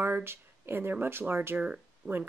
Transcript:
Large, and they're much larger when